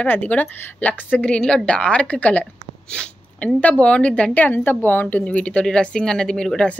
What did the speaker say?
అది కూడా లక్స్ గ్రీన్లో డార్క్ కలర్. ఎంత బాగుండిద్ది అంటే అంత బాగుంటుంది. వీటితో డ్రెస్సింగ్ అన్నది మీరు డ్రెస్.